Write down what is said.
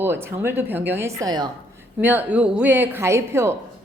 작물도 변경했어요. 그러면 요 위에 가위표.